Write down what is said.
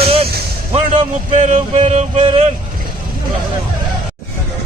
30, 30, 30, 30.